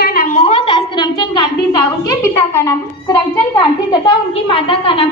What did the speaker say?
का नाम मोहनदास करमचंद गांधी था। उनके पिता का नाम करमचंद गांधी तथा उनकी माता का नाम।